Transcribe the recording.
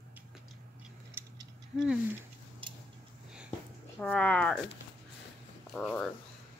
Rawr.